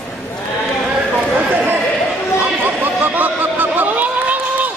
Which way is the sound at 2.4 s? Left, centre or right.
Right.